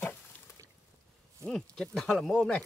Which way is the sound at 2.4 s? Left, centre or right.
Centre.